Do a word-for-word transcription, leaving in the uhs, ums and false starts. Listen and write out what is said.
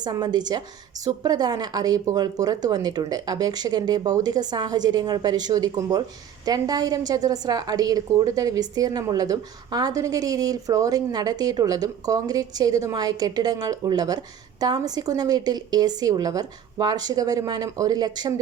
സംബന്ധിച്ച സുപ്രധാന അറിയിപ്പുകൾ പുറത്തുവന്നിട്ടുണ്ട്. അപേക്ഷകന്റെ ഭൗതിക സാഹചര്യങ്ങൾ പരിശോധിക്കുമ്പോൾ രണ്ടായിരം ചതുരശ്ര അടിയിൽ കൂടുതൽ വിസ്തീർണമുള്ളതും ആധുനിക രീതിയിൽ ഫ്ലോറിംഗ് നടത്തിയിട്ടുള്ളതും കോൺക്രീറ്റ് ചെയ്തതുമായ കെട്ടിടങ്ങൾ ഉള്ളവർ, താമസിക്കുന്ന വീട്ടിൽ എ സി ഉള്ളവർ, വാർഷിക വരുമാനം ഒരു ലക്ഷം.